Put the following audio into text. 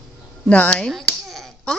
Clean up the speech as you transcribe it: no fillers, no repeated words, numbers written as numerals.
9. 10.